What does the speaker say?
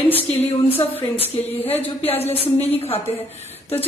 Friends के लिए, उन सब फ्रेंड्स के लिए है जो प्याज लहसुन नहीं खाते हैं। तो।